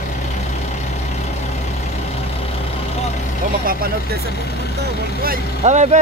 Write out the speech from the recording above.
Oh, mapapanood kayo sa buong mundo, worldwide. Ah, my.